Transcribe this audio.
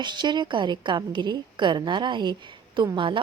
आश्चर्यकारक कामगिरी करणार आहे. तुम्हाला.